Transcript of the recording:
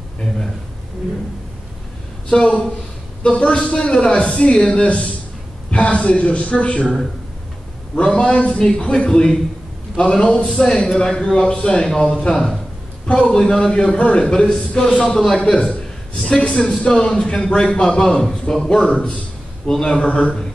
Amen. So, the first thing that I see in this passage of Scripture reminds me quickly of an old saying that I grew up saying all the time. Probably none of you have heard it, but it goes something like this. Sticks and stones can break my bones, but words will never hurt me.